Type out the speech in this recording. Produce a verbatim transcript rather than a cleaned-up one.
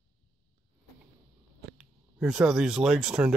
Here's how these legs turned